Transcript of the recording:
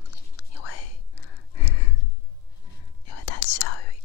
因为它需要有一。